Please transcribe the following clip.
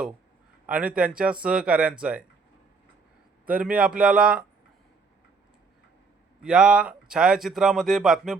आणि त्यांच्या सहकाऱ्यांचा आहे. तर मी आपल्याला या छायाचित्रामध्ये बातमी.